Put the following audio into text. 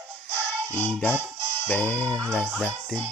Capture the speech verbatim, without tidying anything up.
Eat up, bear, la da.